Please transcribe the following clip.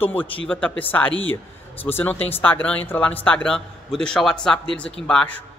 Automotiva Tapeçaria. Se você não tem Instagram, entra lá no Instagram. Vou deixar o WhatsApp deles aqui embaixo.